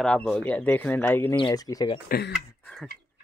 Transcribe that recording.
खराब हो गया, देखने लायक नहीं है इसकी शक्ल।